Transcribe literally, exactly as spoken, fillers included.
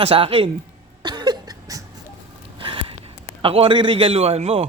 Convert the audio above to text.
Sa akin. Ako ang ririgaluhan mo.